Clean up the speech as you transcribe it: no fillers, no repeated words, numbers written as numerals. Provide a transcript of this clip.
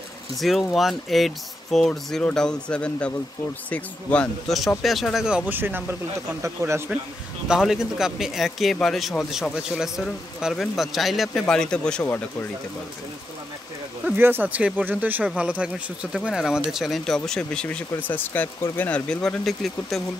01840774461। তো শপে আসার আগে অবশ্যই নাম্বারগুলোতে কন্ট্যাক্ট করে আসবেন, তাহলে কিন্তু আপনি একেবারে সহজে শপে চলে আসতে পারবেন, বা চাইলে আপনি বাড়িতে বসে অর্ডার করে নিতে পারবেন। তো ভিউয়ার্স, আজকে এই পর্যন্ত। সবাই ভালো থাকবেন, সুস্থ থাকবেন, আর আমাদের চ্যানেলটা অবশ্যই বেশি বেশি করে সাবস্ক্রাইব করবেন, আর বেল বাটনটি ক্লিক করতে ভুলবেন।